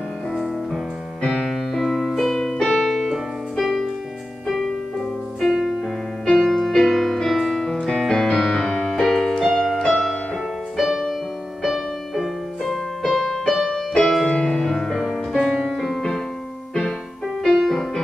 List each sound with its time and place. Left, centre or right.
0.3 s music: centre
1.4 s keyboard: centre
3.5 s music: centre
5.4 s music: centre
6.2 s music: centre
9.0 s music: centre
9.4 s keyboard: centre
9.8 s music: centre
15.3 s music: centre
17.6 s music: centre